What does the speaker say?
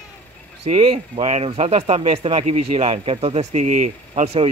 Sí? Bueno, nosaltres també estem aquí vigilant, que tot estigui al seu.